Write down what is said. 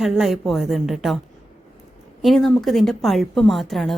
വെള്ളമായി പോയതുണ്ട് കേട്ടോ. ഇനി നമുക്കിതിന്റെ പൾപ്പ് മാത്രമാണ്.